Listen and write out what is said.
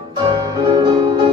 (no speech)